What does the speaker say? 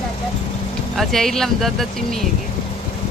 अच्छा, इरला में ज्यादा चीनी है।